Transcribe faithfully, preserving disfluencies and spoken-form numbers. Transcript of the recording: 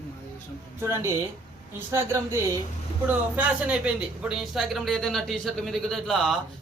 చూడండి, ఇన్స్టాగ్రామ్ది ఇప్పుడు ఫ్యాషన్ అయిపోయింది. ఇప్పుడు ఇన్స్టాగ్రామ్లో ఏదైనా టీ షర్ట్ మీద కూడా ఇట్లా.